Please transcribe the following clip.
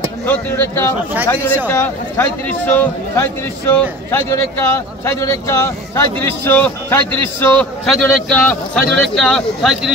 36 টাকা, 37 টাকা, 3700, 3700, 37 টাকা, 37 টাকা, 3700, 3700, 37 টাকা, 37 টাকা, 37।